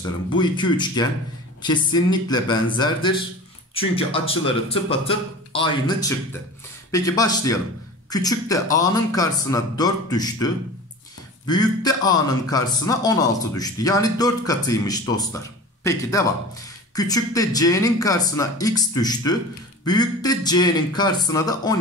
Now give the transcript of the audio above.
Bu iki üçgen kesinlikle benzerdir. Çünkü açıları tıpatıp aynı çıktı. Peki başlayalım. Küçükte A'nın karşısına 4 düştü. Büyükte A'nın karşısına 16 düştü. Yani 4 katıymış dostlar. Peki devam. Küçükte C'nin karşısına X düştü. Büyükte C'nin karşısına da 12.